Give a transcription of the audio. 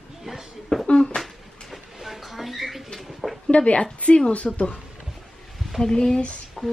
うん。だべ、暑いもん、外。Naglinis ko.